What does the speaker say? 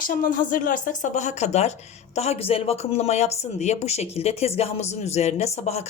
Akşamdan hazırlarsak sabaha kadar daha güzel vakumlama yapsın diye bu şekilde tezgahımızın üzerine sabaha